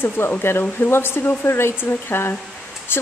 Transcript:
Little girl who loves to go for rides in the car. She